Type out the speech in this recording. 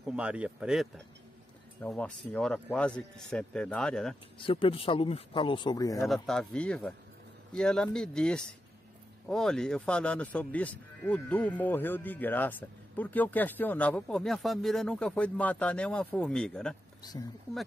Com Maria Preta, é uma senhora quase que centenária, né? Seu Pedro Salume falou sobre ela. Ela está viva e ela me disse, olha, eu falando sobre isso, o Du morreu de graça, porque eu questionava, pô, minha família nunca foi de matar nenhuma formiga, né? Sim. Como é